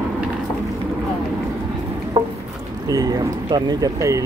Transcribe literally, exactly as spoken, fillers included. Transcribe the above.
ตีครับตอนนี้จะตี